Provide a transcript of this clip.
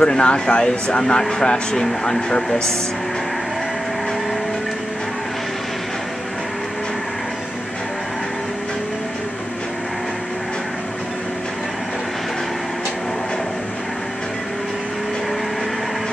It or not, guys, I'm not crashing on purpose.